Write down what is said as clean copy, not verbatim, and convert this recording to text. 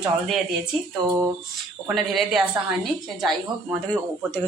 জল দিয়ে দিয়েছি, তো ওখানে ঢেলে দিয়ে আসা হয়নি, সে যাই হোক, আমাদের উপর থেকে।